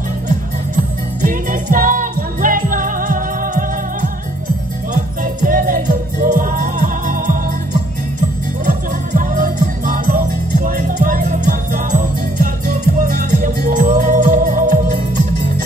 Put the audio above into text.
Minisita Galuega. Fakafetai tele i lou toa.